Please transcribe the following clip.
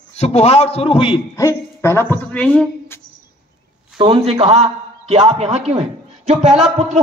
सुबुहार शुरू हुई है, पहला पुत्र तो यही है। तो उनसे कहा कि आप यहां क्यों हैं? जो पहला पुत्र।